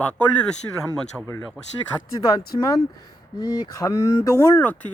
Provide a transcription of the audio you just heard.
막걸리로 시를 한번 져보려고. 시 같지도 않지만 이 감동을 어떻게.